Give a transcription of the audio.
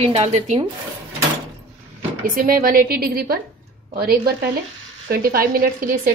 डाल देती हूँ। इसे मैं 180 डिग्री पर और एक बार पहले 25 मिनट्स के लिए सेट।